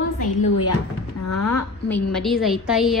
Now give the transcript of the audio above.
Giày lười ạ. Đó, mình mà đi giày tây.